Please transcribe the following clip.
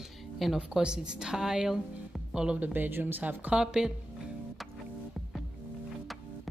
And of course it's tile. All of the bedrooms have carpet.